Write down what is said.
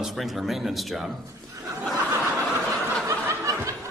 Sprinkler maintenance job.